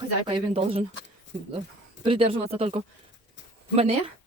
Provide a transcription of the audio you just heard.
Хазяйка, і він должен придержуватися тільки мене.